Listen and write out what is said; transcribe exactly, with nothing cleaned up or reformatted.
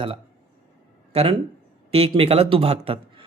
झाला, कारण ते एकमेकाला दुभागतात.